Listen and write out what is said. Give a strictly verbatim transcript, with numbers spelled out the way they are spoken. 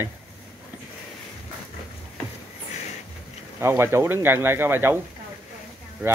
Đâu bà chủ đứng gần lại coi bà chủ.